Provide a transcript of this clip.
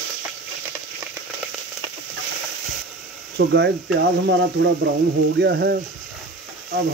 So guys, प्याज हमारा थोड़ा ब्राउन हो गया है। अब।